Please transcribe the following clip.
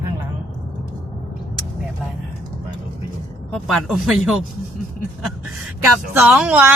ข้างหลัง แบบอะไรนะ บ้านอพยพ พ่อปั่นอพยพ กลับ2 วัน